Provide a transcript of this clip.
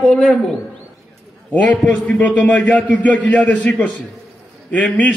Πολέμου. Όπως την Πρωτομαγιά του 2020, εμείς